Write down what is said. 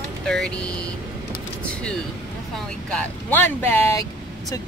32. I finally got one bag to